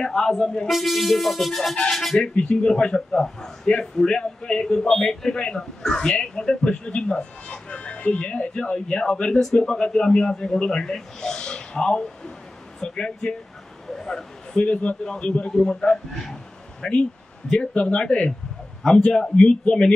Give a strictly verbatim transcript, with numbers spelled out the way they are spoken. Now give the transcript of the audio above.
आज आमी हांगा फिशींग करपाक सोदता, जे फिशींग करपाक शकता ते फुडें आमकां हें करपाक मेळटलें काय ना, हें एक मोठें प्रश्नचिन्ह आसा. सो हें हेजे हें अवेरनेस करपा खातीर आमी आज हें घडोवन हाडलें. हांव सगळ्यांचे पयले सुवातेर हांव देव बरें करूं म्हणटा आनी जे तरणाटे आमच्या यूथ जो.